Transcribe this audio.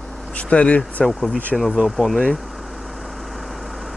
Cztery całkowicie nowe opony.